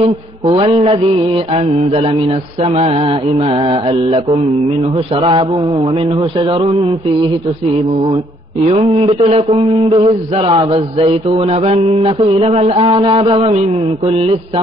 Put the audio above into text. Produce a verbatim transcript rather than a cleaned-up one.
هو الذي أنزل من السماء ماء لكم منه شراب ومنه شجر فيه تسيمون. ينبت لكم به الزرع والزيتون والنخيل والأعناب ومن كل الثمرات.